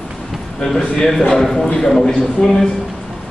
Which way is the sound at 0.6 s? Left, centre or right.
Left.